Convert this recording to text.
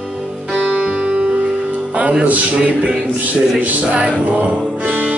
On the sleeping city sidewalk.